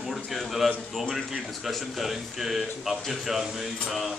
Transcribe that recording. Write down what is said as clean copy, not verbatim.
मुड़ के ज़रा 2 मिनट की डिस्कशन करें कि आपके ख्याल में या।